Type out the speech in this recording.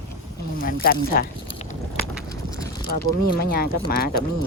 มีเหมือนกันค่ะ ว่าบ่มีมายางกับหมากับมี